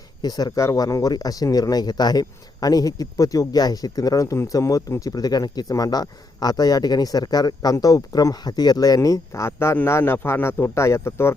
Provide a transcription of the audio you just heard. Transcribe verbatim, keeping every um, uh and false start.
हे सरकार वारंवार असे निर्णय घेत आहे आणि हे कितपत योग्य आहे? शेतकरी मित्रांनो, तुमचं मत, तुमची प्रतिक्रिया नक्कीच मांडा. आता या ठिकाणी सरकार कोणता उपक्रम हाती घेतला यांनी? तर आता ना नफा ना तोटा या तत्वावर.